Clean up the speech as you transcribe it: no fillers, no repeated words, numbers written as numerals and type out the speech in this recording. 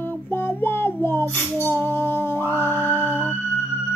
Wah, wah, wah, wah.